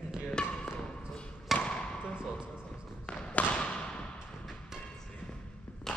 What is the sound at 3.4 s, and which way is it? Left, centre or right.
Basketball bounce, left.